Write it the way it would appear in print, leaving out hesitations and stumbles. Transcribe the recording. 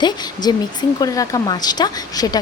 যে মিক্সিং করে রাখা মাছটা সেটা।